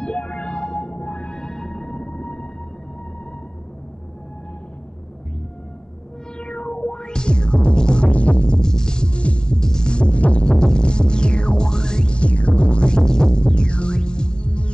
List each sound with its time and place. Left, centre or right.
0.0 s music: left
1.4 s music: centre
6.3 s music: left
10.5 s music: centre